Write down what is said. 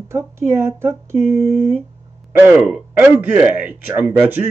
토끼야, 토끼. 오, 오케이. 청바지.